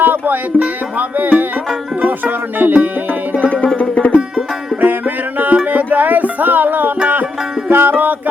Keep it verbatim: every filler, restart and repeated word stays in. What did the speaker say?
বইতে ভাবে দোসর নিলে না। প্রেমের নামে দেয় সালনা কারো।